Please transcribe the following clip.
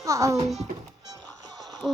Uh-oh.